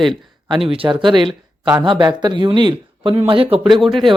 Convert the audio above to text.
आणि विचार करेल, कान्हा बॅग तर घेऊन येईल, पण मी माझे कपडे कुठे ठेवायचे?